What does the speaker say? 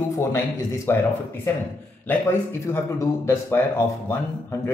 249 is the square of 57. Likewise, if you have to do the square of 100.